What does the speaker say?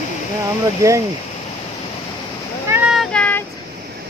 यहाँ हाम्रो gang. Hello guys.